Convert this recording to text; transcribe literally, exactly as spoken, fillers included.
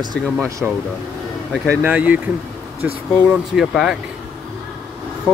Resting on my shoulder. Okay, now you can just fall onto your back.